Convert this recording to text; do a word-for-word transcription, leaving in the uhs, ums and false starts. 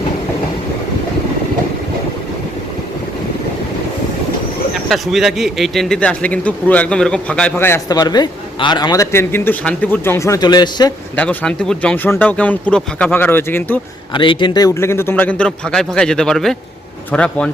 একটা সুবিধা কি, এই ট্রেনটিতে আসলে কিন্তু পুরো একদম এরকম ফাঁকায় ফাঁকায় আসতে পারবে। আর আমাদের ট্রেন কিন্তু শান্তিপুর জংশনে চলে এসেছে। দেখো শান্তিপুর জংশনটাও কেমন পুরো ফাঁকা ফাঁকা রয়েছে কিন্তু। আর এই ট্রেনটায় উঠলে কিন্তু তোমরা কিন্তু এরকম ফাঁকায় ফাঁকায় যেতে পারবে। ছটা পঞ্চাশ।